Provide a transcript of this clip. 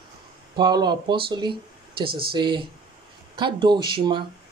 Paulu apostoli tese se er, ka dooshima.